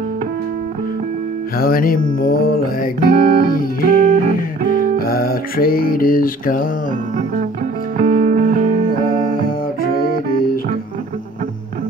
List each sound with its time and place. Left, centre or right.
1.6 s music: left
3.0 s speech: right
3.4 s music: left
8.0 s music: right
9.4 s music: left